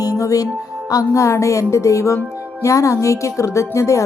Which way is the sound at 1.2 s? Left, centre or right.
Left.